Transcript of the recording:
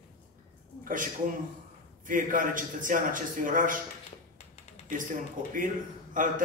Ca și cum fiecare cetățean acestui oraș este un copil al tău.